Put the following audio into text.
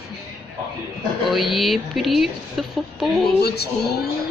Oh yeah, pretty. It's the football.